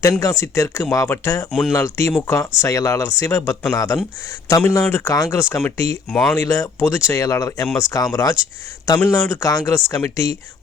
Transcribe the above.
தென்காசி தெற்கு மாவட்ட முன்னாள் திமுக செயலாளர் சிவபத்மநாதன், தமிழ்நாடு காங்கிரஸ் கமிட்டி மாநில பொதுச் செயலாளர் MS Kamaraj, Tamil Nadu Congress committee.